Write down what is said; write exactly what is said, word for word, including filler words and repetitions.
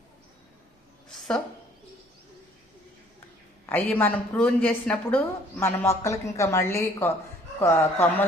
So అవి మనం prune చేసినప్పుడు మన మొక్కలకి ఇంకా మళ్ళీ కొ- కొ- కొమ్మలు.